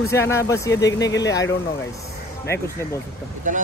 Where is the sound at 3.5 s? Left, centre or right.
Right.